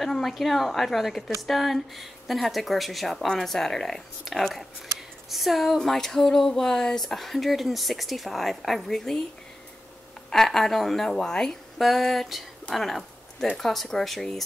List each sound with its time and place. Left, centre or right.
0.0 s speech: centre
5.8 s speech: centre
10.3 s speech: centre